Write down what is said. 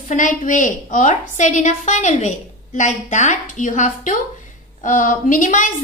Finite way or said in a final way. Like that you have to minimize.